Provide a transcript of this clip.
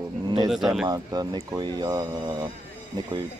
Не земаат некој.